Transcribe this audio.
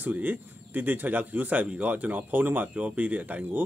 တွေတိတိကျကျဂရုစိုက်ပြီးတော့ ကျွန်တော်ဖုန်းထဲမှာပြောပေးတဲ့အတိုင်းကို။